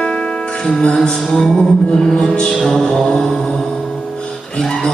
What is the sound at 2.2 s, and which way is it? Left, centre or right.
Music, left.